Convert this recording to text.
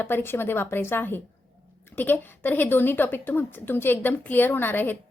परीक्षेमध्ये वापरायचा आहे. ठीक आहे, तर हे दोन्ही टॉपिक तुमचे एकदम क्लिअर होणार आहेत.